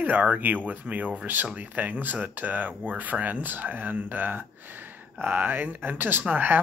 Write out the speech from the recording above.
To argue with me over silly things that we're friends, and I'm just not having.